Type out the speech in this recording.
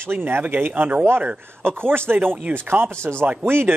Navigate underwater. Of course, they don't use compasses like we do.